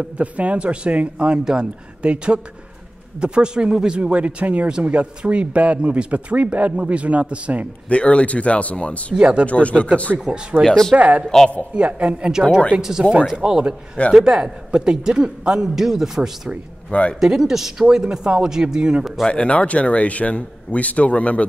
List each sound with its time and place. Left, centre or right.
0.0 s speech: right
7.9 s a man's voice: left
9.1 s speech: right
9.5 s a man's voice: left
10.3 s speech: right
10.6 s speech: centre
11.0 s speech: right
11.2 s speech: centre
11.7 s a man's voice: right
16.9 s a man's voice: left
17.2 s a man's voice: centre
19.2 s a man's voice: left